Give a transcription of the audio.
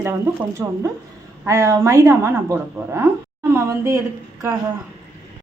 இதில் வந்து கொஞ்சம் வந்து மைதாமா நான் போட போகிறேன். நம்ம வந்து எதுக்காக?